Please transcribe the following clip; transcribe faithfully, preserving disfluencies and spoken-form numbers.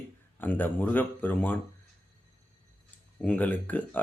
அந்த முருகப்பெருமான் உங்களுக்கு.